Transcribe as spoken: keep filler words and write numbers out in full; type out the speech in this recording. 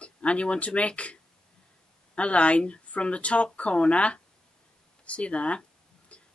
And you want to make a line from the top corner, see there,